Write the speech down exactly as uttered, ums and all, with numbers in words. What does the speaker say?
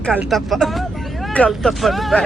ಕಲ್ತಪ್ಪ ಕಲ್ತಪ್ಪ.